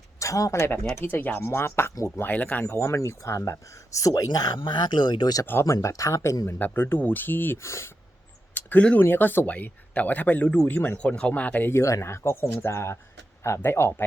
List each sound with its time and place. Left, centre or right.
0.2 s speech: left
0.5 s speech: left
2.7 s speech: left
4.2 s speech: left
5.6 s speech: left
6.7 s speech: left
7.6 s speech: left
8.5 s a sound: centre
9.0 s speech: left
10.8 s speech: left
11.0 s speech: centre
11.7 s speech: left